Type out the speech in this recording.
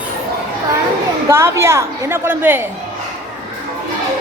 காவியா, என்ன குழம்பு?